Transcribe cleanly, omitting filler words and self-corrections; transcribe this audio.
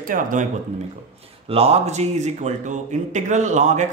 అర్థమైపోతుంది మీకు. Log g is equal to integral log x.